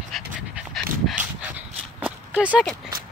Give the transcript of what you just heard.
Got a second.